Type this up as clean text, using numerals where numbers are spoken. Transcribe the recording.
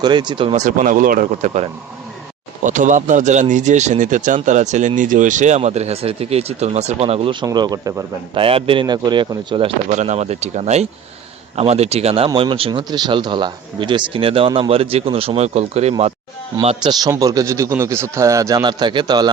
করে এই চিতল মাছের পোনাগুলো অর্ডার করতে পারেন। অথবা আপনারা যারা নিজে এসে নিতে চান তারা চাইলে নিজেও এসে আমাদের হ্যাচারি থেকে এই চিতল মাছের পোনাগুলো সংগ্রহ করতে পারবেন। তাই আর দেরি না করে এখনই চলে আসতে পারেন আমাদের ঠিকানায়। আমাদের ঠিকানা ময়মনসিংহ ত্রিশাল ধলা। ভিডিও স্ক্রিনে দেওয়া নাম্বারে যে কোনো সময় কল করে মাছ চাষ সম্পর্কে যদি কোনো কিছু জানার থাকে তাহলে।